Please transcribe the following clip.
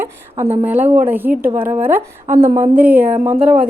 அந்த மிளகோட ஹீட்டு வர வர அந்த மந்திரவாதி.